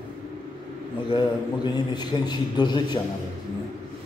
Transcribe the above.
Mogę nie mieć chęci do życia nawet, nie?